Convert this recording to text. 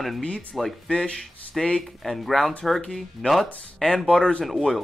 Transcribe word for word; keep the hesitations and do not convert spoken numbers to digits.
In meats like fish, steak, and ground turkey, nuts, and butters and oil.